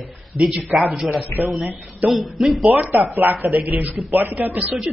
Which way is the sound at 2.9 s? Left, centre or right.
Right.